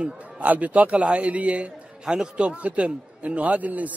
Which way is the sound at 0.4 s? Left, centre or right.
Right.